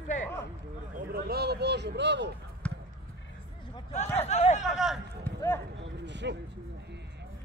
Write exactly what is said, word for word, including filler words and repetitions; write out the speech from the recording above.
Dobro, bravo Božo, bravo!